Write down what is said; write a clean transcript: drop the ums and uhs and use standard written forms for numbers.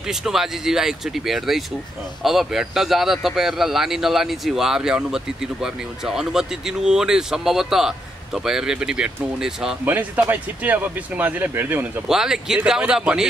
विष्णु माझीजीलाई एकचोटि भेट्दैछु। अब भेट्न जाँदा तपाईँहरूलाई लानी नलानी चाहिँ उहाँहरूले अनुमति दिनुपर्ने हुन्छ। अनुमति दिनु हो भने सम्भवतः तपाईँहरूले पनि भेट्नुहुनेछ। भनेपछि तपाईँ छिट्टै अब विष्णु माझीलाई भेट्दै हुनुहुन्छ। उहाँले गीत गाउँदा पनि।